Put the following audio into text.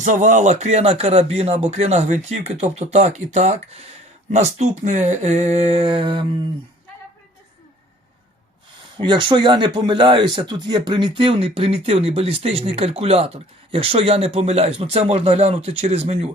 Завала, крена карабіна або крена гвинтівки, тобто так і так. Наступне, якщо я не помиляюся, тут є примітивний балістичний калькулятор. Якщо я не помиляюсь, ну це можна глянути через меню.